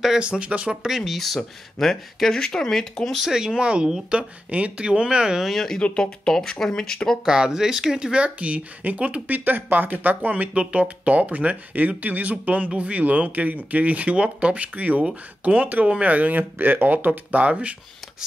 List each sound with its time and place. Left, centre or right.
0.2 s speech: right
0.8 s speech: centre
3.2 s speech: centre
5.4 s speech: centre
5.8 s speech: left
6.0 s speech: centre
7.2 s speech: centre; by 10.5 s right
10.5 s speech: right